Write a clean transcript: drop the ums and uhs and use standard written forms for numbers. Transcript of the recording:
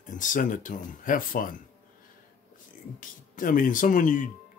And send it to them. Have fun. I mean, someone you